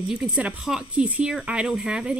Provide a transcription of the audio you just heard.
You can set up hotkeys here. I don't have any.